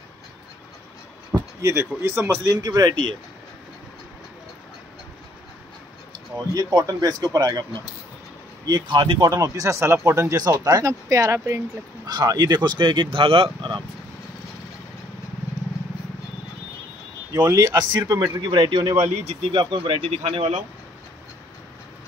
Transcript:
ये देखो, ये सब मसलिन की वैरायटी है और ये कॉटन बेस के ऊपर आएगा अपना। ये खादी कॉटन होती है, सलब कॉटन जैसा होता है। इतना प्यारा प्रिंट लगता है। हाँ, ये देखो उसका एक एक धागा आराम से। ये ओनली 80 रुपये मीटर की वैरायटी होने वाली है, जितनी भी आपको मैं वैरायटी दिखाने वाला हूँ।